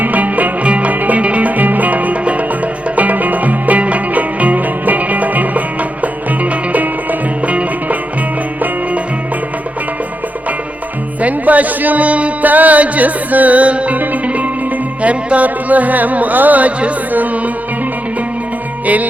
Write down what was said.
Sen başımın tacısın, hem tatlı hem acısın.